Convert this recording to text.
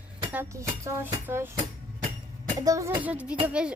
Jakieś coś, coś. Dobrze, że widzowie.